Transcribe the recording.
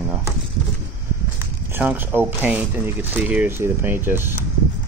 Chunks of paint, and you can see here, see the paint just.